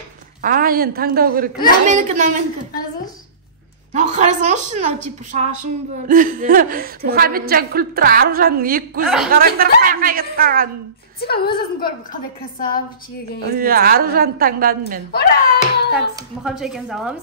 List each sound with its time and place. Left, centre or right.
0.4 s a woman's voice: right
3.9 s a woman's voice: right
9.0 s speech: centre
9.3 s a woman's voice: right
11.1 s a woman's voice: left
13.4 s a woman's voice: right
15.1 s speech: left
16.4 s speech: centre